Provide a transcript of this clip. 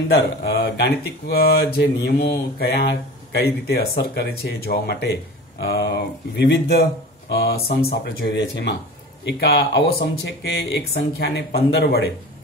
અંદર ગાણિતિક જે નિયમો કયા કઈ રીતે અસર કરે છે એ જોવા માટે વિવિધ સમ્સ આપણે જોઈ રહ્યા છીએ. એમાં એક આવો સમ છે કે એક સંખ્યાને 15 વડે